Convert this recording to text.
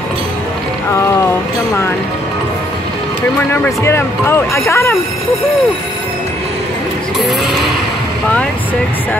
Oh, come on. Three more numbers, get them. Oh, I got them. Woohoo! 2, 5, 6, 7.